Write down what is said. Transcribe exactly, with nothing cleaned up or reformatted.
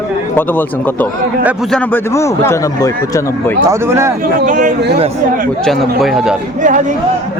কত বলছেন, কত? এ পঁচানব্বই দেবো। পঁচানব্বই, পঁচানব্বই। তাও দেবো না। পঁচানব্বই হাজার।